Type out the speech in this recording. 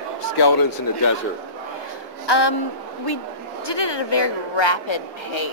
Skeletons in the Desert? We did it at a very rapid pace.